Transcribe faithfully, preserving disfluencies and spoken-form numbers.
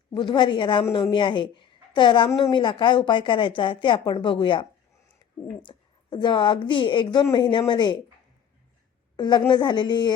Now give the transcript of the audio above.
बुधवारी रामनवमी आहे, तर रामनवमीला काय उपाय करायचा ते आपण बघूया. ज अगदी एक दोन महिन्यामध्ये लग्न झालेली.